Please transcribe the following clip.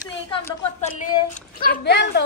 এই কামটা করতালে বেল।